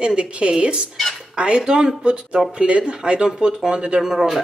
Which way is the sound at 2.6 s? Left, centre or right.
Right.